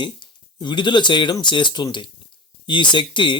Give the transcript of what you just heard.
విడుదల చేయడం చేస్తుంది. ఈ శక్తి.